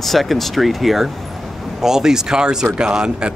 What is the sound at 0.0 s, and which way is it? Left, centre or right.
Speech, centre.